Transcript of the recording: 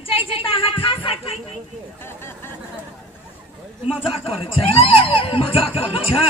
जय जूता अहाँ खा सकी। मजाक करै छै, मजाक करै छै।